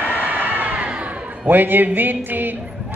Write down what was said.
Wenye viti.